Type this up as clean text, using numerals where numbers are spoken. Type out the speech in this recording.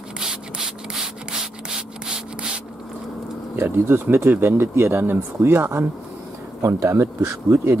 Ja, dieses Mittel wendet ihr dann im Frühjahr an und damit besprüht ihr